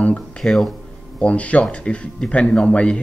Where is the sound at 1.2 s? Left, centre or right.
Left.